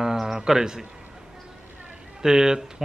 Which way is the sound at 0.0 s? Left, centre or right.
Centre.